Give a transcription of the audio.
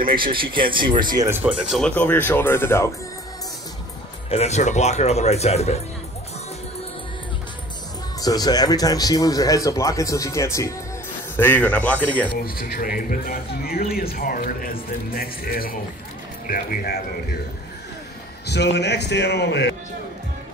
Make sure she can't see where Sienna's putting it. So look over your shoulder at the dog, and then sort of block her on the right side of it. So every time she moves her head, so block it so she can't see. There you go. Now block it again. To train, but not nearly as hard as the next animal that we have out here. So the next animal is.